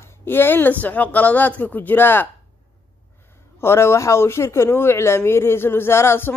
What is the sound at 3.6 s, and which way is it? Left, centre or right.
Speech, left.